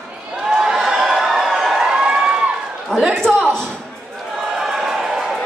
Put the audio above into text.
Dat lök toch?